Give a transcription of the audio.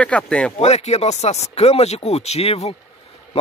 Perca tempo. Olha aqui as nossas camas de cultivo.